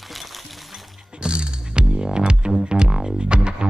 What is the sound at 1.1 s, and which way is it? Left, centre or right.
Music, right.